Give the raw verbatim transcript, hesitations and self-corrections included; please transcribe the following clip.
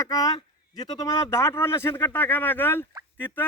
का जिथं तुम्हाला दहा ट्रॉल्या शेणखत टाकायला लागेल तिथं.